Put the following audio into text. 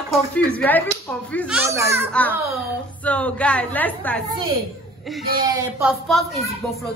Confused. We are even confused more than you are. No. So guys, let's start. See, the puff puff is boflot.